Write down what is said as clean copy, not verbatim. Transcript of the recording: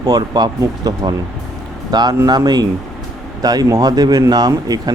পর পাপমুক্ত হন। তার নামেই তাই মহাদেবের নাম এখানে।